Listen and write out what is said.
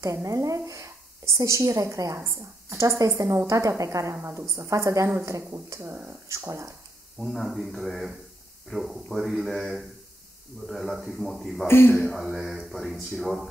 Temele se și recrează. Aceasta este noutatea pe care am adus-o față de anul trecut școlar. Una dintre preocupările relativ motivate ale părinților.